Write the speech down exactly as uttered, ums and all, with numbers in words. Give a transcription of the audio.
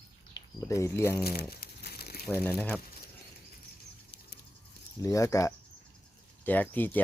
ไม่ได้เลี้ยง ไว้นั่นนะครับ เหลือกะ แจกพี่แจ